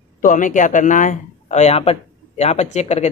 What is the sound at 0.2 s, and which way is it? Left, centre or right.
Speech, left.